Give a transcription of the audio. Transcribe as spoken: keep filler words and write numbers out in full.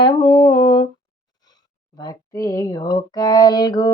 భక్తియు కల్గు.